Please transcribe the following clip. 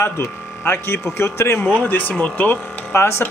Aqui, porque o tremor desse motor passa.